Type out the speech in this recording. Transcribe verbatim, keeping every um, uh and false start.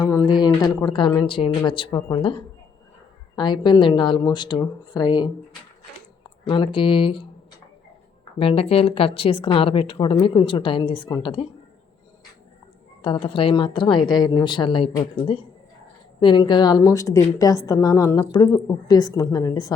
ఉంది ఏంటని కూడా కామెంట్ చేయండి మర్చిపోకుండా. అయిపోయిందండి ఆల్మోస్ట్ ఫ్రై. మనకి బెండకాయలు కట్ చేసుకుని ఆరబెట్టుకోవడమే కొంచెం టైం తీసుకుంటుంది. తర్వాత ఫ్రై మాత్రం ఐదు ఐదు నిమిషాల్లో అయిపోతుంది. నేను ఇంకా ఆల్మోస్ట్ దింపేస్తున్నాను అన్నప్పుడు ఉప్పు వేసుకుంటున్నానండి.